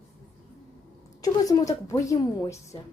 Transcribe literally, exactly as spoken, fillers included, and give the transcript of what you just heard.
Чого це ми так боїмося?